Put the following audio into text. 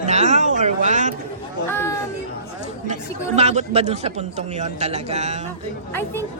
Now or what? Siguro, Umabot ba dun sa puntong yon talaga? I think.